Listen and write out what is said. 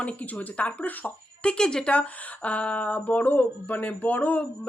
অনেক কিছু হয়েছে। তারপরে সব থেকে যেটা বড় মানে বড়।